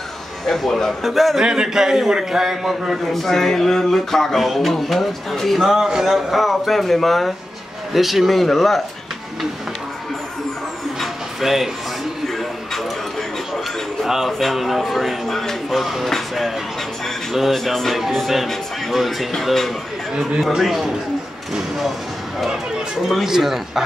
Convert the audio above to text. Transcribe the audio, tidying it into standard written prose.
That boy like Then he would have came up here with them same little cargo. Nah, all family, man. This shit mean a lot. Facts. All family, no friend, man. Fuck the other side, bro. Love don't make you family. Loyalty and love. Malik.